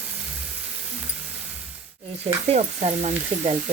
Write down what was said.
వేసేసి ఒకసారి మంచిగా కలిపి.